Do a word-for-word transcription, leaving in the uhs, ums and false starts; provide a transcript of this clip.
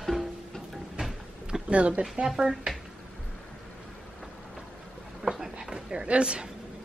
A little bit of pepper. Where's my pepper? There it is.